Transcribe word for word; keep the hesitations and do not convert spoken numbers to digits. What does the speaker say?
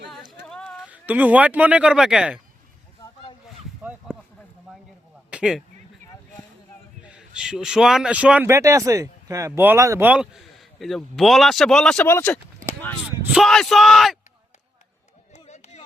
তুমি হোয়াইট মনে করবা কে? সোয়ান, সোয়ান ব্যাটে আছে। হ্যাঁ, বল বল, এই যে বল আসছে, বল আসছে, বল আসছে, ছয় ছয়।